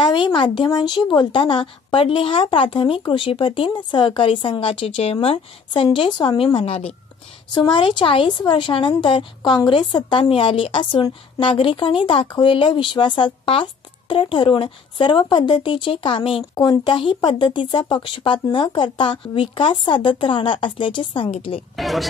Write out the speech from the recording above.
यावेळी माध्यमांशी बोलताना पडलेहाळ प्राथमिक कृषी पतीन सहकारी संघाचे चेअरमन संजय स्वामी म्हणाले, सुमारे 40 वर्षानंतर काँग्रेस सत्ता मिळाली असून नागरिकांनी दाखवलेल्या विश्वासात पात्र ठरून सर्व पद्धतीचे कामे कोणत्याही पद्धतीचा पक्षपात न करता विकास साधत राहणार असल्याचे सांगितले.